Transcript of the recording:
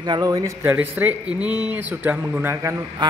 Kalau ini sepeda listrik ini sudah menggunakan